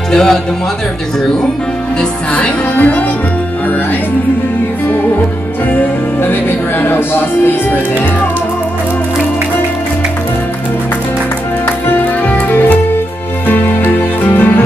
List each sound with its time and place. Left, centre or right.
0.1 s speech: centre
2.3 s music: left
5.7 s speech: left
12.2 s music: left
13.9 s music: left